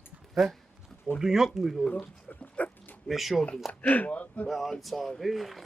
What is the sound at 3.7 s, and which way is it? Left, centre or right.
Speech, left.